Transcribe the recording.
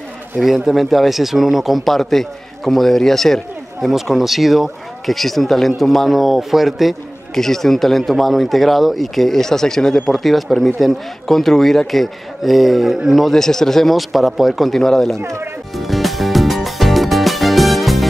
Evidentemente a veces uno no comparte como debería ser. Hemos conocido que existe un talento humano fuerte, que existe un talento humano integrado y que estas acciones deportivas permiten contribuir a que nos desestresemos para poder continuar adelante.